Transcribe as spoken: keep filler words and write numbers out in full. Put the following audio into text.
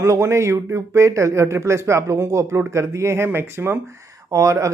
हम लोगों ने यूट्यूब पे ट्रिपल एस पे आप लोगों को अपलोड कर दिए हैं मैक्सिमम। और।